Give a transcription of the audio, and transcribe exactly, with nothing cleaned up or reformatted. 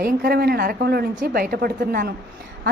భయంకరమైన నరకంలో నుంచి బయటపడుతున్నాను.